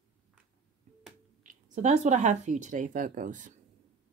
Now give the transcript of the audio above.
So that's what I have for you today, Virgos.